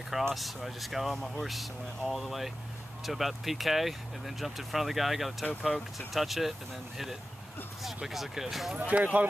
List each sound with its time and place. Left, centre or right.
0.3 s speech: centre
8.7 s speech: right